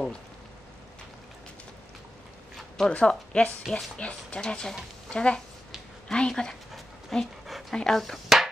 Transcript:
ボール、そう。 Yes, yes, yes。ちょうだいちょうだいちょうだい。はい、いい子だ。はい、はい、アウト。